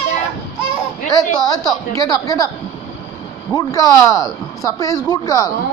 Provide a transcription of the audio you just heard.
এই তো, এই তো, get up, get up. Good girl, Safi is good girl.